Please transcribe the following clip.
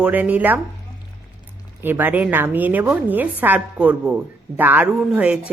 করে নিলাম। এবারে নামিয়ে নেব, নিয়ে সার্ভ করব। দারুণ হয়েছে।